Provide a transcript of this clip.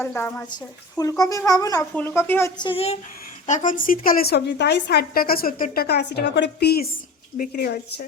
দাম আছে। ফুলকপি ভাবো না, ফুলকপি হচ্ছে যে এখন শীতকালের সবজি, তাই 60 টাকা, 70 টাকা, 80 টাকা করে পিস বিক্রি হচ্ছে।